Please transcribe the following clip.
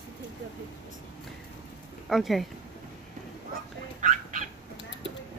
Okay.